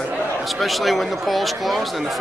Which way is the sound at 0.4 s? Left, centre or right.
Centre.